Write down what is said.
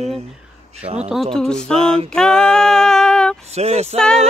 Chantons tous en chœur, C'est ça.